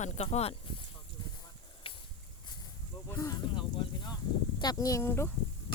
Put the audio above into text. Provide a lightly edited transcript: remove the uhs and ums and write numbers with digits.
อนก็ฮ้อน จับเงียงดู